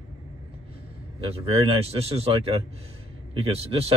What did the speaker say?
That's a very nice, this is like a, because this